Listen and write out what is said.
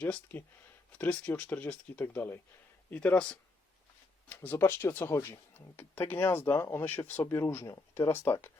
Wtryski od 40 i tak dalej. I teraz zobaczcie, o co chodzi. Te gniazda, one się w sobie różnią. I teraz tak.